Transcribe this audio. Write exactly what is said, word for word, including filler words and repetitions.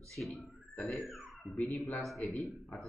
CD. তাহলে BD plus এডি অর্থাৎ।